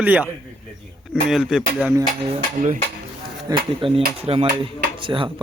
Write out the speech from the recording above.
लिया मेल पेपले आम्ही आलोय. या ठिकाणी आश्रम आहे. चहा.